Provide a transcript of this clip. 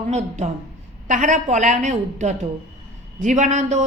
ভগ্নোদ্যম, তাহারা পলায়নে উদ্যত। জীবানন্দ।